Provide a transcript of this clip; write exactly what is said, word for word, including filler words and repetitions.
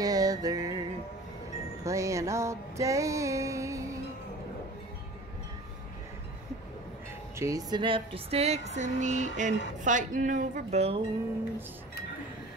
Together, playing all day, chasing after sticks and eating, fighting over bones.